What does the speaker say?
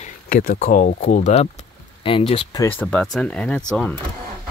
Get the coal cooled up and just press the button and it's on.